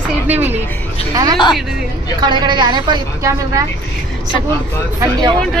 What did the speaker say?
Seat नहीं मिली है ना, खड़े खड़े जाने पर क्या मिल रहा है? सुकून, ठंडी हवा।